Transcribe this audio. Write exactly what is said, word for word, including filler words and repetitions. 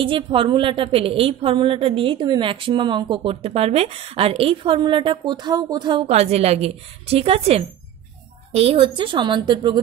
যে ফর্মুলাটা পেলে, এই ফর্মুলাটা দিয়েই তুমি ম্যাক্সিমাম অঙ্ক করতে পারবে। আর এই ফর্মুলাটা কোথাও কোথাও কাজে লাগে, ঠিক আছে? এই হচ্ছে সমান্তর প্রগতি।